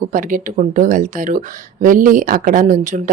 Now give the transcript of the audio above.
పరిగెట్టుకుంటూ వెళ్తారు. వెళ్ళి అక్కడ నుంచుంటారు.